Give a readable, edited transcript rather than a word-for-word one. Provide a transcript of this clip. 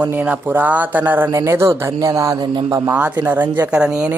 ನಿನ ಪುರಾತನರ ನೆನೆದು ಧನ್ಯನಾದೆನೆಂಬ ಮಾತಿನ ರಂಜಕರ.